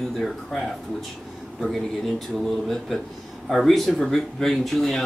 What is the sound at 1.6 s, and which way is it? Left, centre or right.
Speech, centre.